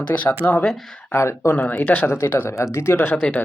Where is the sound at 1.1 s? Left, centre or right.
Left.